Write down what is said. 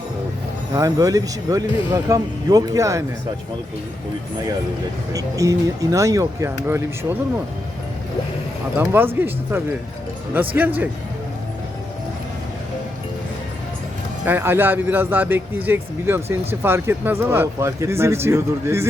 Yani böyle bir şey, böyle bir rakam yok yani. Saçmalık boyutuna geldi bilet. İnan yok yani, böyle bir şey olur mu? Adam vazgeçti tabii. Nasıl gelecek? Yani Ali abi biraz daha bekleyeceksin. Biliyorum senin için fark etmez ama O fark etmez bizim için diyordur diye. bizim